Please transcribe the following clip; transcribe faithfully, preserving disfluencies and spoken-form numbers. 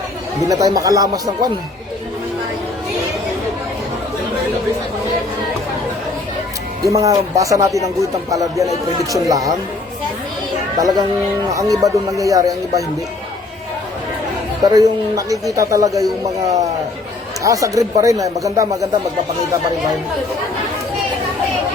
Hindi na tayo makalamas ng kwan. Yung mga basa natin ng guhit ng palad yan ay prediction lang. Talagang ang iba doon nangyayari, ang iba hindi. Pero yung nakikita talaga yung mga ah, sa grid pa rin ay maganda, maganda, magpapakita pa rin tayo.